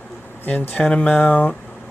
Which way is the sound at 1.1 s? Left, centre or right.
Left.